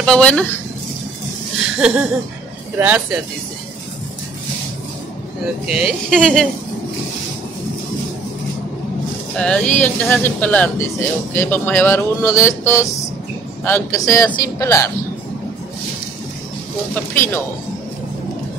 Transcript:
Buena. Gracias, dice. Ok. Ahí aunque sea sin pelar, dice. Ok, vamos a llevar uno de estos, aunque sea sin pelar. Un pepino.